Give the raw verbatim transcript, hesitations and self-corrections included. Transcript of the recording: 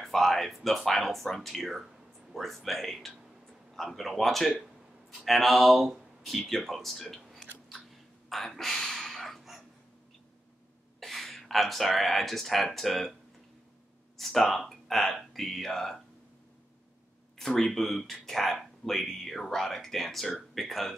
five, The Final Frontier, worth the hate. I'm gonna watch it, and I'll keep you posted. I'm, I'm sorry, I just had to stop at the uh, three-boobed cat lady erotic dancer because